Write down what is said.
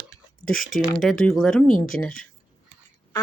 Düştüğünde duyguların mı incinir?